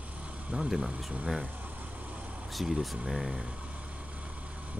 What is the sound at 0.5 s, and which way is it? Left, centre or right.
Speech, right.